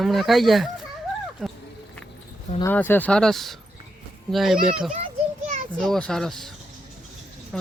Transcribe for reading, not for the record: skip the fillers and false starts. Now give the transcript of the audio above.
હમણાં ખાઈ જાય. અને આ છે સારસ, જાય બેઠો. જોવો સારસ.